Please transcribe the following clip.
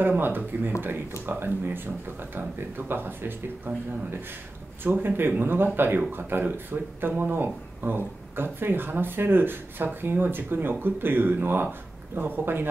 からドキュメンタリーとかアニメーションとか短編とか派生していく感じなので、長編という物語を語る、そういったものをがっつり話せる作品を軸に置くというのは他に。